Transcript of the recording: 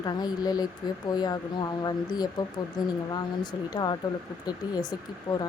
இல்லை இல்லை இப்போவே போய் ஆகணும், அவன் வந்து எப்போ போகிறது, நீங்கள் வாங்கன்னு சொல்லிட்டு ஆட்டோவில் கூப்பிட்டுட்டு எசக்கி போகிறாங்க.